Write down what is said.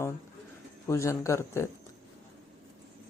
पूजन करतात.